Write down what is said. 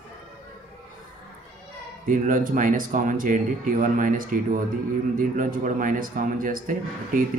దీంట్లోంచి minus common చేయండి, T1 minus T2 అవుద్ది. దీంట్లోంచి కూడా మైనస్ కామన్ చేస్తే T3.